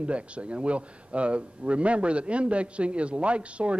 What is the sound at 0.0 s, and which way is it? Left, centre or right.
A man's voice, right.